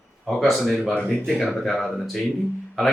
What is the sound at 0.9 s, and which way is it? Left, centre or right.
Speech, left.